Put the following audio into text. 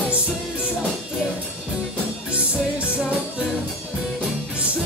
Say something. Say something.